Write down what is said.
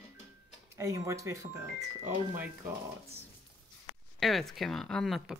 En je wordt weer gebeld. Oh my god. Evet Kemal, anlat bakalım.